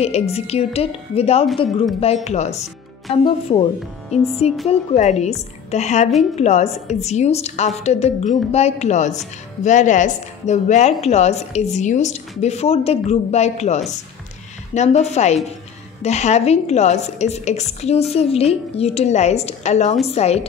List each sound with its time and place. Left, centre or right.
0.0 s speech: left